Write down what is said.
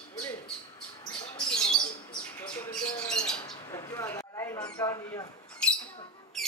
Lain nonton dia.